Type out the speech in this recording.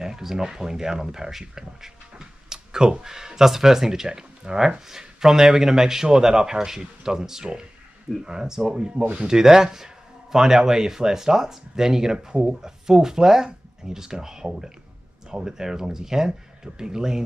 Yeah, because they're not pulling down on the parachute very much. Cool. So that's the first thing to check. All right. From there, we're going to make sure that our parachute doesn't stall. All right. So what we can do there, find out where your flare starts. Then you're going to pull a full flare and you're just going to hold it. Hold it there as long as you can. Do a big lean.